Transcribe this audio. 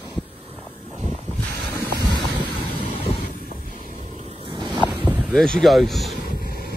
There she goes.